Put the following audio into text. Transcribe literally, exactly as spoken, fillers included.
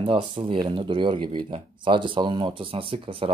Asıl yerinde duruyor gibiydi. Sadece salonun ortasına sık.